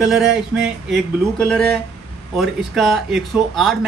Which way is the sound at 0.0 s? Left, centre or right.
Centre.